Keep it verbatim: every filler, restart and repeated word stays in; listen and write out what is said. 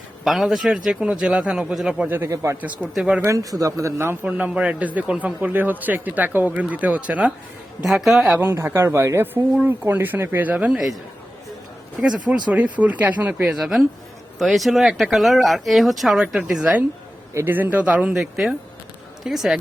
বাংলাদেশের যে কোনো জেলা, থানা, উপজেলা পর্যায় থেকে পারচেস করতে পারবেন। শুধু আপনাদের নাম, phone number, address দিয়ে কনফার্ম করলে হচ্ছে, একটি টাকা অগ্রিম দিতে হচ্ছে না। ঢাকা এবং ঢাকার বাইরে ফুল কন্ডিশনে পেয়ে যাবেন। এই যে, ঠিক আছে, ফুল সরি ফুল ক্যাশ অনে পেয়ে যাবেন। তো এই ছিল একটা কালার, আর এই হচ্ছে আরো একটা ডিজাইন। এই ডিজাইনটাও দারুণ দেখতে, ঠিক আছে।